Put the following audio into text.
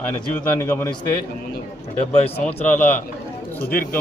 ఆయన జీవితాన్ని గమనిస్తే 70 సంవత్సరాల సుదీర్ఘ.